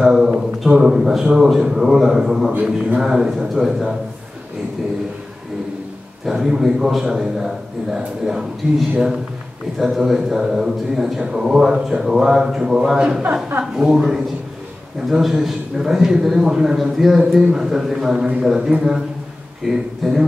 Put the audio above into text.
Todo lo que pasó, se aprobó la reforma previsional, está toda esta terrible cosa de la justicia, está toda esta la doctrina Chocobar, Bullrich. Entonces, me parece que tenemos una cantidad de temas, está el tema de América Latina, que tenemos.